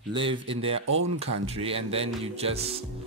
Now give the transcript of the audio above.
live in their own country, and then you just